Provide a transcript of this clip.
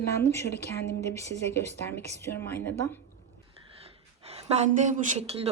Şöyle kendimi de bir size göstermek istiyorum aynadan. Ben de bu şekilde.